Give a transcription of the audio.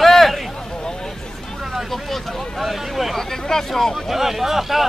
El brazo.